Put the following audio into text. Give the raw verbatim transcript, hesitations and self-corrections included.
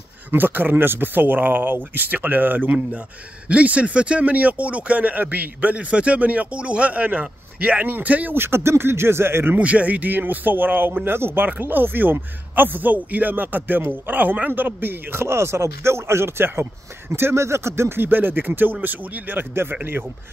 نذكر الناس بالثورة والاستقلال ومنا. ليس الفتى من يقول كان أبي، بل الفتى من يقول ها أنا. يعني انت واش قدمت للجزائر؟ المجاهدين والثورة ومن هذوك بارك الله فيهم، افضوا إلى ما قدموا، راهم عند ربي خلاص، راه بداو الأجر تاعهم. انت ماذا قدمت لبلدك انت والمسؤولين اللي راك تدافع عليهم؟